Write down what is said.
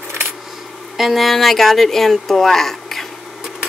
And then I got it in black.